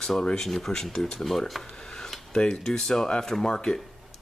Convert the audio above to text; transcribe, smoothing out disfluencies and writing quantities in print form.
Acceleration you're pushing through to the motor. They do sell aftermarket.